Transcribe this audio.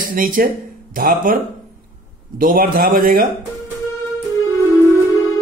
नीचे धा पर दो बार धा बजेगा।